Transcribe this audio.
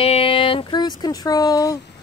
And cruise control.